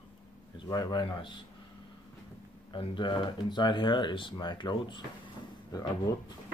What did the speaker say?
It's very, very nice. And inside here is my clothes that I bought.